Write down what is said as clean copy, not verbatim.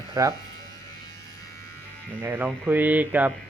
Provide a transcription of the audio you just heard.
ครับ ยังไงลองคุยกับ